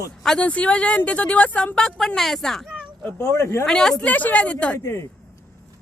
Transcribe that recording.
अजून शिवजयंतीचा दिवस संपाक पण नाही असा. आणि असल्या शिव्या देतात. ते.